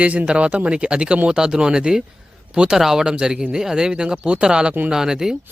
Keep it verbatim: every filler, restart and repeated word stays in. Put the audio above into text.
చేసిన తర్వాత మనకి అధిక మోతాదులో అనేది పూత రావడం జరిగింది. అదేవిధంగా పూత రాలకుండా అనేది.